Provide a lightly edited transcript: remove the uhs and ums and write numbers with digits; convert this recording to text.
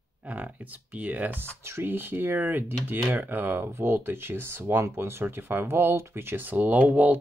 It's PS3 here. DDR voltage is 1.35 volt, which is low.